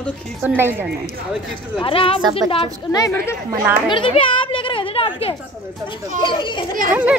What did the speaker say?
तो नहीं जाना है। अरे आप सब बच्चों को मना रहे हैं। आप लेकर गए थे डांट के।